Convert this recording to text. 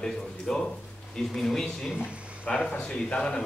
Regidor disminuïssin per facilitar la